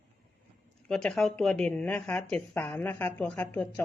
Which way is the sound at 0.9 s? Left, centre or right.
Centre.